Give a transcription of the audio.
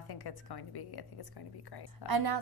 I think it's going to be great. So. And now.